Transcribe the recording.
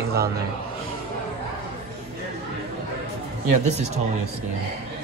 On there. Yeah, this is totally a scam.